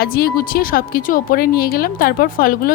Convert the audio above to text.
সাজিয়ে গুছিয়ে সব কিছু ওপরে নিয়ে গেলাম, তারপর ফলগুলো।